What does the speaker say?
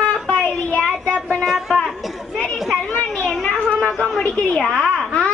அப்பா, இது ஏன் தப்புனாப்பா? சரி சல்மான், நீ என்ன ஹோம்ஒர்க்கும் முடிக்கிறியா?